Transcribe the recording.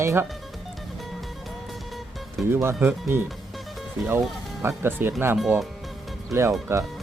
ครับ ถือว่าเฮอะนี่ สิเอาผักเกษตรน้ำออก แล้วก็